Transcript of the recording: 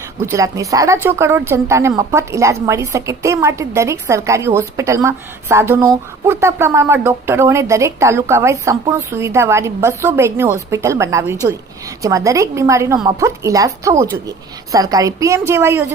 ગુજરાતની 6.5 કરોડ જનતાને મફત ઇલાજ મળી શકે તે માટે દરેક સરકારી હોસ્પિટલમાં સાધનો, પૂરતા પ્રમાણમાં ડોક્ટરો અને દરેક તાલુકા વાઇઝ સંપૂર્ણ સુવિધાવાળી 200 બેડની હોસ્પિટલ બનાવવી જોઈએ, જેમાં દરેક બીમારીનો મફત ઇલાજ થવો જોઈએ. સરકારી પીએમજેવાય યોજના.